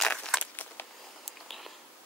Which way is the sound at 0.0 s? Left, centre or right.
Centre.